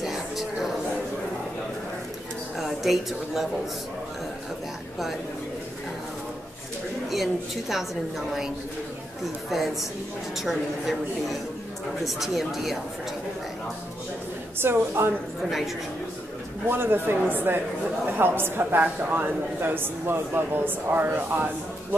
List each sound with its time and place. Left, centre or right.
0.0 s a sound: centre
2.5 s a woman's voice: centre
7.1 s a woman's voice: centre
9.5 s a woman's voice: centre
12.0 s a woman's voice: centre
14.6 s a woman's voice: right
16.6 s a woman's voice: right